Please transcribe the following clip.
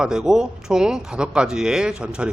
되고 총 5가지의 전처리.